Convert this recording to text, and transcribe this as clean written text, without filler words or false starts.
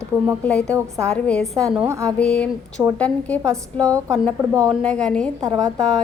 పువ్వు మొక్కలు అయితే ఒకసారి వేసాను. అవి చూడటానికి ఫస్ట్లో కొన్నప్పుడు బాగున్నాయి, కానీ తర్వాత.